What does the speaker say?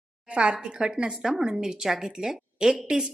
फार तिखट नसतं म्हणून मिरच्या घेतल्या. 1 टीस्पून.